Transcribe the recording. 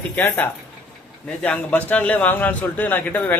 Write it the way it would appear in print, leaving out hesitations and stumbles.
கேட்டா நேற்று அங்கே பஸ் ஸ்டாண்ட்லேயே வாங்கலாம்னு சொல்லிட்டு நான் கிட்ட போய்.